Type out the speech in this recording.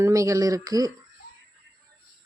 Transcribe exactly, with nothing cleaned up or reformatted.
நன்மைகள் இருக்குது.